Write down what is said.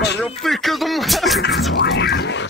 My real feet because I'm.